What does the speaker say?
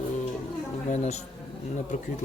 В мене ж не проквітла.